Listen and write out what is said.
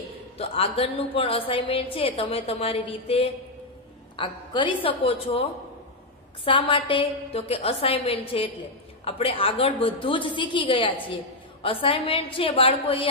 તો આગળનું પણ અસાઇનમેન્ટ છે, તમે તમારી રીતે આ કરી શકો છો. શા માટે? તો કે અસાઇનમેન્ટ છે એટલે આપણે આગળ બધું જ શીખી ગયા છીએ. અસાઇનમેન્ટ છે બાળકો, એ.